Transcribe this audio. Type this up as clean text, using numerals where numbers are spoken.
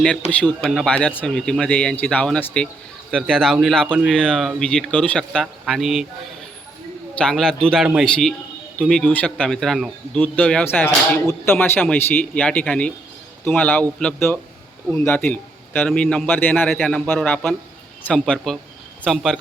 कृषी उत्पन्न बाजार समितीमध्ये यांची दावण असते, तर त्या दावणीला आपण विजिट करू शकता आणि चांगला दुधाळ म्हैशी तुम्ही घेऊ शकता. मित्रांनो, दूध व्यवसायासाठी उत्तम अशा म्हैशी या ठिकाणी तुम्हाला उपलब्ध होऊन जातील. तर मी नंबर देणार आहे, त्या नंबरवर आपण संपर्क.